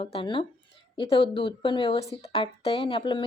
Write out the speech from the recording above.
बनवताना. इथं दूध पण व्यवस्थित आटतंय आणि आपलं.